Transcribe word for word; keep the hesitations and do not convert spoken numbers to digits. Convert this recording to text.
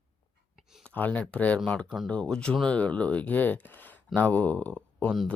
All night prayer ಮಾಡಿಕೊಂಡು ಉಜ್ಜೀವನಗಳಿಗೆ ನಾವು ಒಂದು.